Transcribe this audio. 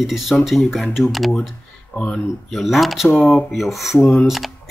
It is something you can do both on your laptop, your phones.